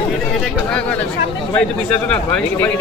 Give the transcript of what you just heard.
সবাই একটু পিছিয়ে না ভাই।